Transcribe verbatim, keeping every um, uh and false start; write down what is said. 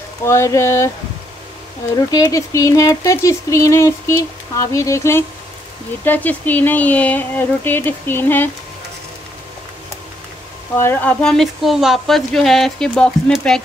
और rotate screen है, touch screen है इसकी, आप ये देख लें, ये टच स्क्रीन है, ये रोटेट स्क्रीन है। और अब हम इसको वापस जो है इसके बॉक्स में पैक।